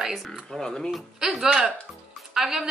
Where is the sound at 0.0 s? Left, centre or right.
Centre.